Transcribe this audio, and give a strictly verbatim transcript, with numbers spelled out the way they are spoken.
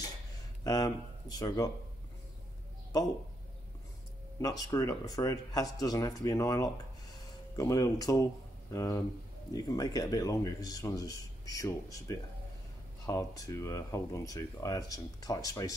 Um, so I've got bolt, nut screwed up the thread, has, doesn't have to be a nylock. Got my little tool. Um, you can make it a bit longer because this one's just short, it's a bit hard to uh, hold on to, but I had some tight space.